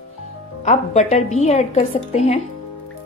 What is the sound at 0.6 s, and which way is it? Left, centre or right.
Speech, left.